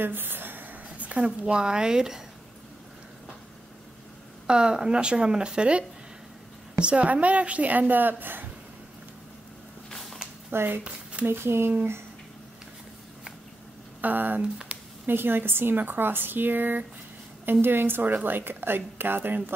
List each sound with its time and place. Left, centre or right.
0.0 s a woman's voice: right; by 2.2 s centre
4.5 s a woman's voice: centre; by 8.5 s right
10.5 s speech: right
14.0 s speech: right
14.4 s speech: centre
15.0 s speech: right